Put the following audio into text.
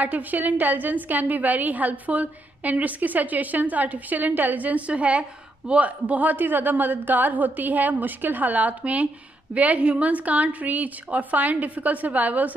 Artificial intelligence can be very helpful in risky situations. Artificial intelligence जो है वो बहुत ही ज़्यादा मददगार होती है मुश्किल हालात में। Where humans can't reach और find difficult survival.